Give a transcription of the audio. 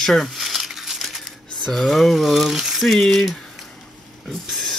Sure. So we'll see. Oops.